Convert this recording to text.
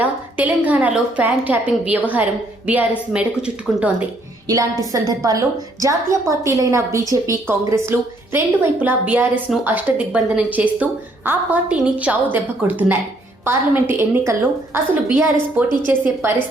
తెలంగాణలో fan tapping వ్యవహారం BRS మెడకు చుట్టుకుంటోంది. ఇలాంటి సందర్భాల్లో జాతీయ పార్టీలైన బీజేపీ, కాంగ్రెస్లు రెండు వైపులా బీఆర్ఎస్ ను అష్టదిగ్బంధనం చేస్తూ ఆ పార్టీని చావు దెబ్బ కొడుతున్నాయి. పార్లమెంటు ఎన్నికల్లో అసలు బీఆర్ఎస్ పోటీ చేసే పరిస్థితి.